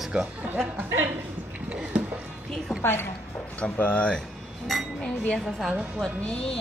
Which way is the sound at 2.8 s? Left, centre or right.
Left.